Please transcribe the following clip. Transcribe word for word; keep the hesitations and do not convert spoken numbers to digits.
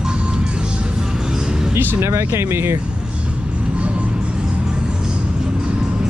You should never have came in here.